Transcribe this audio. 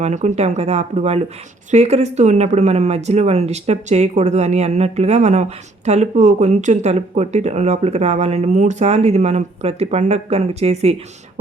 అనుకుంటాం కదా. అప్పుడు వాళ్ళు స్వీకరిస్తూ ఉన్నప్పుడు మనం మధ్యలో వాళ్ళని డిస్టర్బ్ చేయకూడదు అని అన్నట్లుగా మనం కొంచెం తలుపు కొట్టి లోపలికి రావాలండి. 3 సార్లు ఇది మనం ప్రతి పండగ కనుక చేసి.